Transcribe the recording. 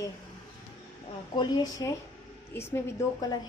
Coleus है, इसमें भी दो कलर।